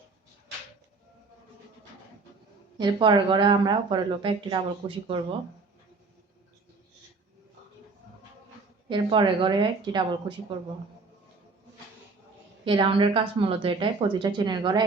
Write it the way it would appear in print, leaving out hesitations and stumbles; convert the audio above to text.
এরপরের ঘরে আমরা উপরের লোপে একটি ডাবল ক্রোশি করব। এরপরের ঘরে একটি ডাবল ক্রোশি করব। এই রাউন্ডের কাজ মূলত এটাই, প্রতিটা চেনের ঘরে।